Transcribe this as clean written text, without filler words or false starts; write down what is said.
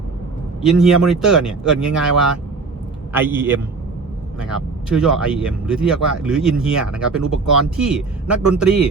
In-ear Monitor เนี่ยเอิ้นง่ายๆว่า IEM นะครับชื่อย่อ IEM หรือที่เรียกว่าหรือ In-ear นะครับเป็นอุปกรณ์ที่นักดนตรี